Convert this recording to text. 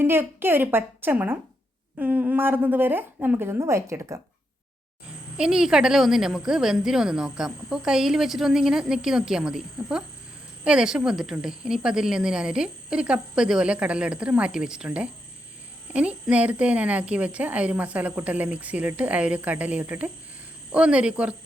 ഇതിന്റെയൊക്കെ ഒരു പച്ചമണം മാറുന്നത് വരെ നമുക്കിതൊന്ന് വഴറ്റിയെടുക്കാം. ഇനി ഈ കടല ഒന്ന് നമുക്ക് വെന്തിനൊന്ന് നോക്കാം. അപ്പോൾ കയ്യിൽ വെച്ചിട്ടൊന്നിങ്ങനെ നെക്കി നോക്കിയാൽ മതി. അപ്പോൾ ഏകദേശം വെന്തിട്ടുണ്ട്. ഇനിയിപ്പോൾ അതിൽ നിന്ന് ഞാനൊരു കപ്പ് ഇതുപോലെ കടല എടുത്തിട്ട് മാറ്റി വെച്ചിട്ടുണ്ട്. ഇനി നേരത്തെ ഞാനാക്കി വെച്ച ആ ഒരു മസാലക്കൂട്ടെല്ലാം മിക്സിയിലിട്ട് ആ ഒരു കടലയിട്ടിട്ട് ഒന്നൊരു കുറച്ച്.